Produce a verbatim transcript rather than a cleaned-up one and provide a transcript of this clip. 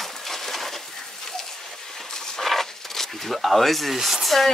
Wie du aussiehst.